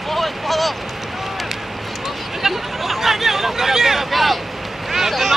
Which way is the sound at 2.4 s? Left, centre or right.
Centre.